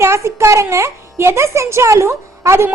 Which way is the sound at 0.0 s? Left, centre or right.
Right.